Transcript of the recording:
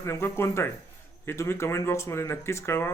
नेमका कोणता आहे हे तुम्ही कमेंट बॉक्समध्ये नक्कीच कळवा.